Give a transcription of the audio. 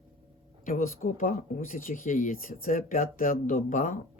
Овоскопа гусячих яєць. Це п'ята доба.